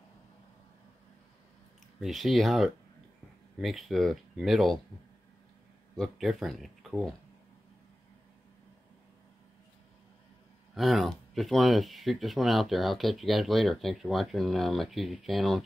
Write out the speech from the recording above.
You see how it makes the middle look different. It's cool. I don't know. Just wanted to shoot this one out there. I'll catch you guys later. Thanks for watching my cheesy channel.